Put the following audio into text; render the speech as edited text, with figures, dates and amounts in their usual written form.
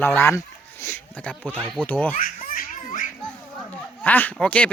ล่าหลาน นะครับ ผู้เฒ่าผู้โถ อ่ะ โอเค